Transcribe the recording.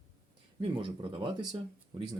Він може продаватися у різних.